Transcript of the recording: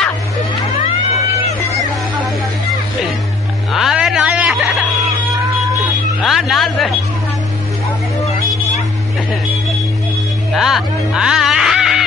हाँ, नाच। हाँ, नाच। हाँ, हाँ।